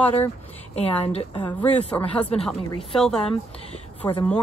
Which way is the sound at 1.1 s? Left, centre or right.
Left.